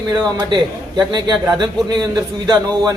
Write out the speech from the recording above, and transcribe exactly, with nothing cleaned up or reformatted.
મેળવવા માટે ક્યાંક ને ક્યાંક રાધનપુરની અંદર સુવિધા ન હોવાને.